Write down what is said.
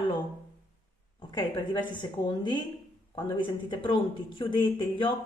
Ok, per diversi secondi. Quando vi sentite pronti, chiudete gli occhi.